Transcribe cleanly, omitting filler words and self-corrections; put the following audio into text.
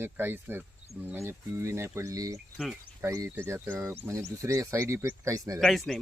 काहीच नाही, म्हणजे पिवळी नाही पडली. काही त्याच्यात म्हणजे दुसरे साईड इफेक्ट काहीच नाही झाले. काहीच नाही.